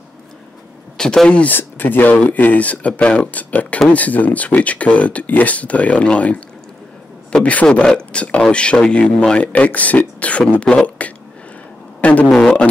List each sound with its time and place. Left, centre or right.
0.9 s speech: centre
1.4 s speech: left
10.7 s speech: centre
12.0 s speech: left